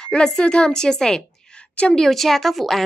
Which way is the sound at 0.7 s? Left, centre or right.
Left.